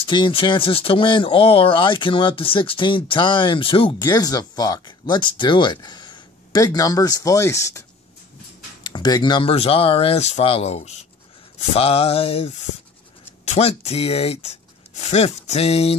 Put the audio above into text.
16 chances to win, or I can win up to 16 times. Who gives a fuck? Let's do it. Big numbers first. Big numbers are as follows. 5, 28, 15,